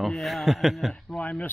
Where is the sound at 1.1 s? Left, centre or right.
Left.